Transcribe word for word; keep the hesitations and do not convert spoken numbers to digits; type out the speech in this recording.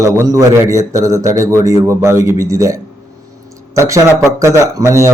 ಒಂದೂವರೆ ಅಡಿ ಎತ್ತರದ ತಡೆಗೋಡೆ ಇರುವ ಬಾವಿಗೆ ಬಿದ್ದಿದೆ. ತಕ್ಷಣ ಪಕ್ಕದ ಮನೆಯ.